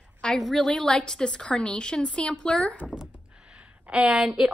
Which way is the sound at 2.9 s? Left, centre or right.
Centre.